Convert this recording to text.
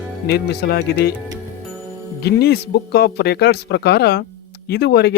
ನಿರ್ಮಿಸಲಾಗಿದೆ. Guinness book of records ಪ್ರಕಾರ ಇದುವರೆಗೆ.